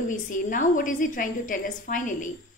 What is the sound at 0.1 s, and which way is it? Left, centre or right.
A woman's voice, left.